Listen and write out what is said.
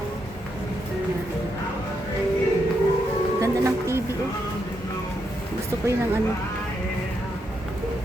Yan. Ganda ng TV, oh. Gusto ko yun ng ano.